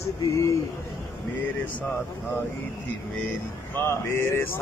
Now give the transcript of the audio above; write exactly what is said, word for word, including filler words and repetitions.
भी मेरे साथ आई थी मेरी, मेरे।